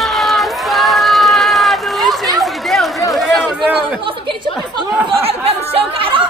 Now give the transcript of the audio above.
Nossa, deu. Nossa, porque ele tinha um pessoal jogado pé no chão, cara.